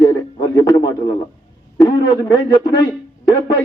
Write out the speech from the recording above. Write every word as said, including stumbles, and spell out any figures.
చేయలే వాళ్ళు చెప్పిన మాటలలో. ఈ రోజు మేము చెప్పినాయి డెబ్బై.